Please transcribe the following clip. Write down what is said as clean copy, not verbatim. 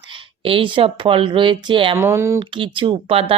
এই সব ফল রয়েছে এমন কিছু উপাদান।